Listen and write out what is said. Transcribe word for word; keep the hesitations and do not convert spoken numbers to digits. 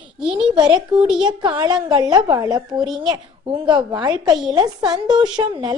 இனி வரக்கூடிய காலங்கள்ல வாழ போறீங்க. உங்க வாழ்க்கையில சந்தோஷம்.